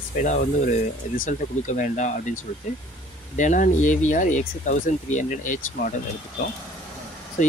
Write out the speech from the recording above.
ஸ்பீடாக வந்து ஒரு ரிசல்ட்டை கொடுக்க வேண்டாம் அப்படின்னு சொல்லிட்டு Denon AVR X1300H model எடுத்துட்டோம். ஸோ.